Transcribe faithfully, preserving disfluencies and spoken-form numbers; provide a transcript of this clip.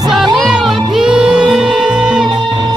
Rasane legi.